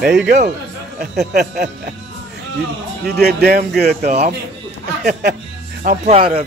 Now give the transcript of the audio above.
There you go. You did damn good though. I'm proud of